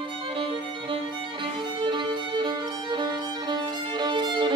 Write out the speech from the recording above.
(no speech)